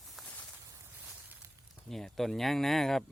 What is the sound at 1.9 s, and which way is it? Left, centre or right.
Speech, centre.